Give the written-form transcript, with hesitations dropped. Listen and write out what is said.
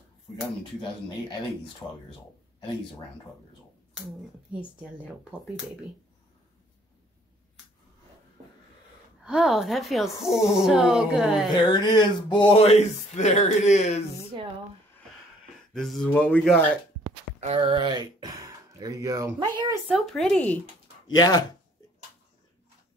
We got him in 2008. I think he's 12 years old. I think he's around 12 years old. He's still a little puppy baby. Oh, that feels so good. There it is, boys. There it is. There you go. This is what we got. All right. There you go. My hair is so pretty. Yeah.